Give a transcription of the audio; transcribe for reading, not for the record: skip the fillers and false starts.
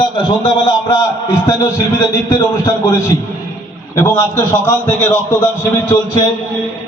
সন্ধ্যাবেলা আমরা স্থানীয় শিল্পীদের নৃত্যের অনুষ্ঠান করেছি এবং আজকে সকাল থেকে রক্তদান শিবির চলছে।